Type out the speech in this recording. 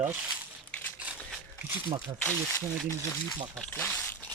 Küçük makasla, yetişemediğimizde büyük makasla.